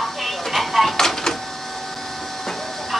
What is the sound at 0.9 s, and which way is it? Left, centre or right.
Printer, centre.